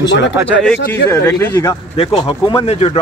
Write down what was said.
अच्छा, एक चीज़ रख लीजिएगा, देखो हुकूमत ने जो।